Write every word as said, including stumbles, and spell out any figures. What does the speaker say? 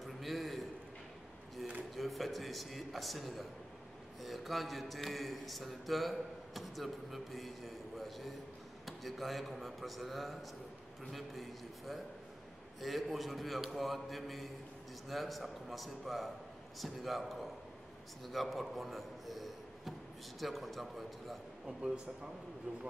Premier, j'ai fêté ici à Sénégal. Et quand j'étais sénateur, c'était le premier pays que j'ai voyagé. J'ai gagné comme un président, c'est le premier pays que j'ai fait. Et aujourd'hui encore, deux mille dix-neuf, ça a commencé par Sénégal encore. Sénégal porte bonheur. Et je suis très content pour être là. On peut s'attendre, je vois.